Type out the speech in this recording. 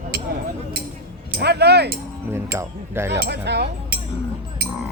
มัดเลย 19,000ได้แล้วนะครับ 2,200